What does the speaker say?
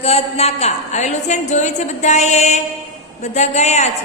નાકા આવેલું છે ને? જોયું છે બધાએ? બધા ગયા છે.